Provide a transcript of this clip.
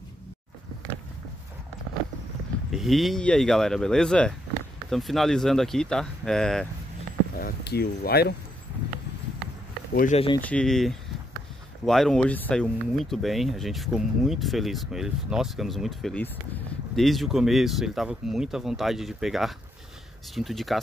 E aí galera, beleza? Estamos finalizando aqui, tá? Aqui o Iron. O Iron hoje saiu muito bem, a gente ficou muito feliz com ele, nós ficamos muito felizes. Desde o começo ele estava com muita vontade de pegar instinto de caça.